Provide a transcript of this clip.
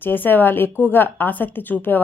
చేసేవాళ్ళు ఎక్కువగా ఆసక్తి చూపే.